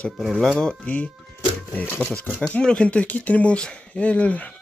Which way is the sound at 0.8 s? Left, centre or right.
Left.